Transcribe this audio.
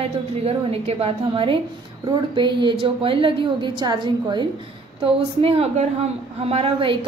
तो ट्रिगर होने के बाद हमारे रोड पे ये जो कॉइल लगी होगी चार्जिंग कॉइल, तो उसमें अगर हम हमारा व्हीकल।